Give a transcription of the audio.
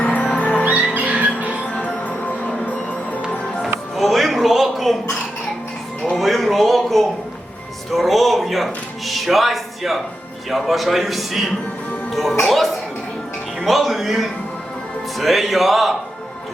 З Новим роком! З Новим роком! Здоров'я, щастя я бажаю всім, дорослим і малим. Це я,